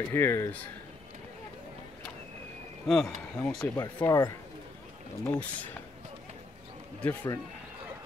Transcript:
Here is, I won't say by far the most different.